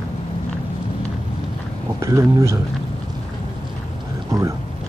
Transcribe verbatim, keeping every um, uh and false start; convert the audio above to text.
En pleine nuit, ça. C'est beau là.